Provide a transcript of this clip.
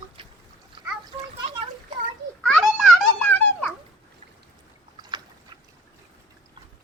ആടില്ല, ആടില്ല, ആടില്ല.